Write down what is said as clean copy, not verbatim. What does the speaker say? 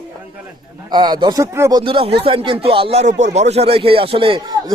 দর্শক প্রিয় বন্ধুরা, হোসেন কিন্তু আল্লাহর উপর ভরসা রেখে আসলে।